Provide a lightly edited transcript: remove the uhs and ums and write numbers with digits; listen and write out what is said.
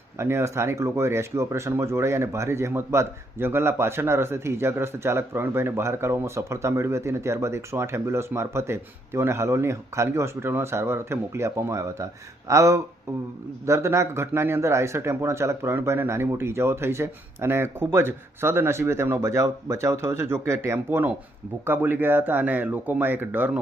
અન્ય સ્થાનિક લોકોએ રેસ્ક્યુ ઓપરેશનમાં જોડાઈ અને ભારે જહેમત બાદ જંગલના પાછળના રસ્તેથી ઇજાગ્રસ્ત ચાલક પ્રવીણભાઈને બહાર કાઢવામાં સફળતા મેળવી હતી અને ત્યારબાદ 108 એમ્બ્યુલન્સ મારફતે તેઓને હાલોલની ખાનગી હોસ્પિટલમાં સારવાર અર્થે મોકલી આપવામાં આવ્યા હતા. આ દર્દનાક ઘટનાની અંદર આઈસર ટેમ્પોના ચાલક પ્રવીણભાઈને નાની મોટી ઈજાઓ થઈ છે અને ખૂબ જ સદનસીબે તેમનો બચાવ થયો છે. જોકે ટેમ્પોનો ભૂક્કા બોલી ગયા હતા અને લોકોમાં એક ડરનો